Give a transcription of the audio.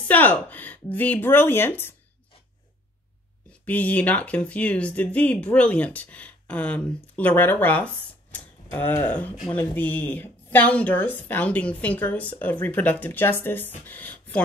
So, the brilliant, be ye not confused, the brilliant Loretta Ross, one of the founding thinkers of reproductive justice,